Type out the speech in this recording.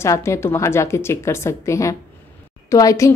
चाहते हैं तो वहाँ जाके चेक कर सकते हैं। तो I think.